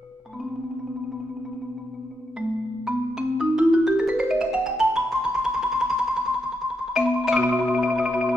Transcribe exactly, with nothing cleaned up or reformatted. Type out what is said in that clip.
(no speech)